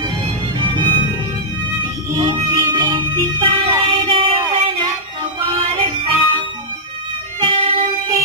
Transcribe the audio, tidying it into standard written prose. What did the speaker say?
The itsy bitsy spider went up the water spout. Down came.